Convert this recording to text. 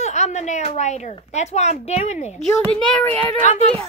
I'm the narrator. That's why I'm doing this. You're the narrator of the...